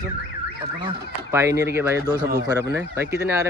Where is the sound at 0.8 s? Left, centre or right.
Centre.